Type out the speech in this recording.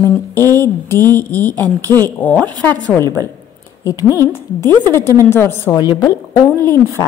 A, D, E and K are fat soluble. It means these vitamins are soluble only in fat.